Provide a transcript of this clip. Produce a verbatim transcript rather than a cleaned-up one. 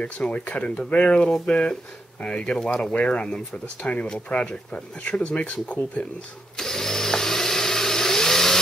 Accidentally cut into there a little bit. Uh, you get a lot of wear on them for this tiny little project, but it sure does make some cool pins.